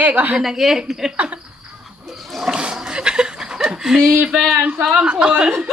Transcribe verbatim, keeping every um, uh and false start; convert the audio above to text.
อกว่ะ เป็นนางเอก มีแฟนสองคน